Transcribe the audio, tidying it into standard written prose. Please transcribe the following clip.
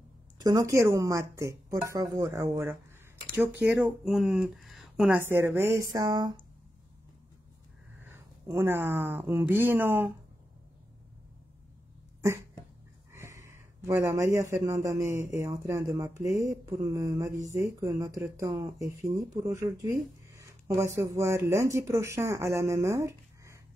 Yo no quiero un mate, por favor, ahora. Yo quiero una cerveza, un vino. Voilà, Maria Fernanda est en train de m'appeler pour m'aviser que notre temps est fini pour aujourd'hui. On va se voir lundi prochain à la même heure.